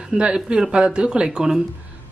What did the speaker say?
இந்த இப்படி ஒரு பதத்துக்கு குழைக்கணும்.